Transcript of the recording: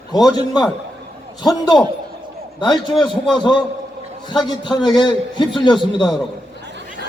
거짓말, 선동, 날조에 속아서 사기 탄핵에 휩쓸렸습니다, 여러분.